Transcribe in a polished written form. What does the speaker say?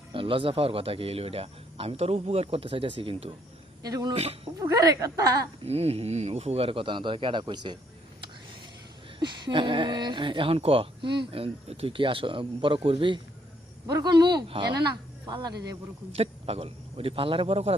লজ্জা পাওয়ার কথা কি এলো এটা? আমি তোর উপকার করতে চাইতেছি কিন্তু। এটা কোনো উপকারের কথা? হুম হুম উপকারের কথা না, তোরা কেডা কইছে? এখন ক, তুই কি আস বড় করবি? বড় করমু? হ্যাঁ। এনে না, পার্লারে যাই বড় করমু। ধ্যাৎ, পাগল, ওটি পার্লারে বড় করা।